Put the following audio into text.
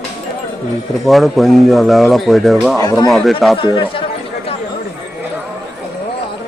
இது பிற்பாடு கொஞ்சம் லெவலாக போயிட்டே இருக்கும். அப்புறமா அப்படியே டாப் ஏறும்.